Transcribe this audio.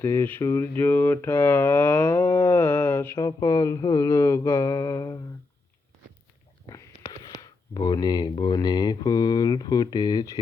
সূর্য ওঠা সফল হলো গান। বনে বনে ফুল ফুটেছে।